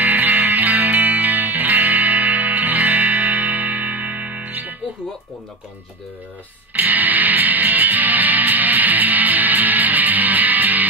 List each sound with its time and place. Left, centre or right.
0.0 s music: right
6.7 s music: right